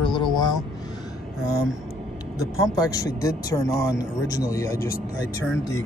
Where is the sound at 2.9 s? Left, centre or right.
Centre.